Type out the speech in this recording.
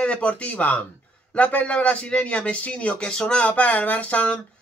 Deportiva. La perla brasileña Messinho, que sonaba para el Barça,